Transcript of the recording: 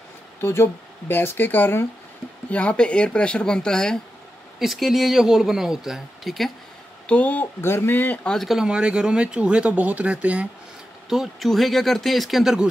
तो जो बैस के कारण यहाँ पे एयर प्रेशर बनता है, इसके लिए ये होल बना होता है, ठीक है। तो घर में आजकल हमारे घरों में चूहे तो बहुत रहते हैं, तो चूहे क्या करते हैं, इसके अंदर घुस।